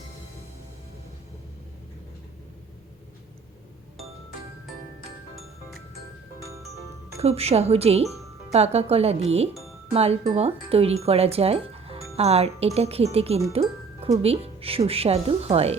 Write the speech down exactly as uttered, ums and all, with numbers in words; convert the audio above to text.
খুব সহজেই পাকা কলা দিয়ে মালপোয়া তৈরি করা যায়, আর এটা খেতে কিন্তু খুবই সুস্বাদু হয়।